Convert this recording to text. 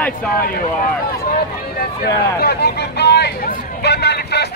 That's all you are. Yeah. Goodbye. Bonne manifestation.